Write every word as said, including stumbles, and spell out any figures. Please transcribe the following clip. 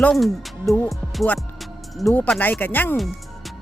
ลงดูกวด ดูปานใดก็ยัง